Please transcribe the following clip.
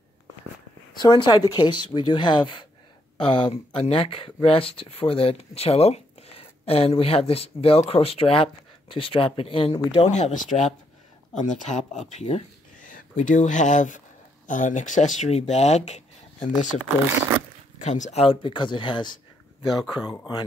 So inside the case, we do have a neck rest for the cello, and we have this Velcro strap to strap it in. We don't have a strap on the top up here. We do have an accessory bag, and this, of course, comes out because it has Velcro on.